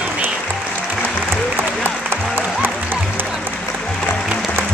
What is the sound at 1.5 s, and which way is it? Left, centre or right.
Applause, right.